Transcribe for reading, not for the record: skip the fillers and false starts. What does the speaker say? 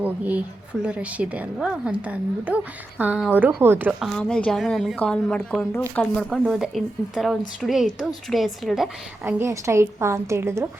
ಹೋಗಿ, full rush ಇದೆ ಅಲ್ವಾ ಅಂತ ಅಂದ್ಬಿಟ್ಟು ಅವರು ಹೋದರು. ಆಮೇಲೆ ಜಾನು ನನಗೆ ಕಾಲ್ ಮಾಡ್ಕೊಂಡು ಹೋದೆ. ಈ ಥರ ಒಂದು ಸ್ಟುಡಿಯೋ ಇತ್ತು, ಸ್ಟುಡಿಯೋ ಹೆಸ್ರು ಹೇಳಿದೆ, ಹಂಗೆ ಸ್ಟ್ರೈಟ್ ಬಾ ಅಂತ ಹೇಳಿದ್ರು.